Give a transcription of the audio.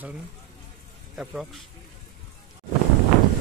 Approx.